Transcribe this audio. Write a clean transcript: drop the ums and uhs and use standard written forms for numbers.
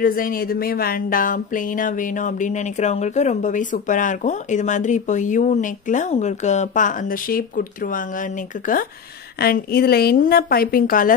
Design எதுவுமே வேண்டாம், பிளெயினாக வேணும் அப்படின்னு நினைக்கிறவங்களுக்கு ரொம்பவே சூப்பராக இருக்கும். இது மாதிரி இப்போ யூ நெக்கில் உங்களுக்கு அந்த ஷேப் கொடுத்துருவாங்க நெக்குக்கு. அண்ட் இதில் என்ன பைப்பிங் கலர்